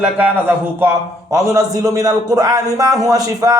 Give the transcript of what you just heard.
কানা যাহুকা ওয়া নুনাজ্জিলু মিনাল কুরআনি মা হুয়া শিফা।